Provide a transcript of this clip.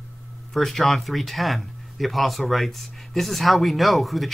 1 John 3:10, the apostle writes, "This is how we know who the